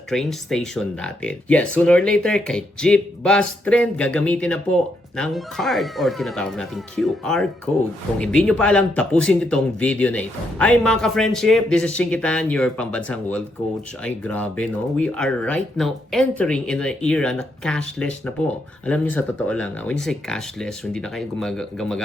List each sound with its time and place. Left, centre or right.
0.1 s speech: centre